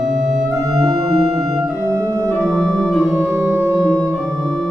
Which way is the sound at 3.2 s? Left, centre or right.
Right.